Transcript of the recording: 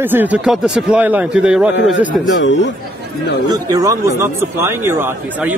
Basically, to cut the supply line to the Iraqi resistance. No. No. Dude, Iran was not supplying Iraqis. Are you